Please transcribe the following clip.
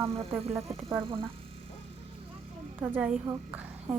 আমরা তো এগুলা খেতে পারবো না। তো যাই হোক।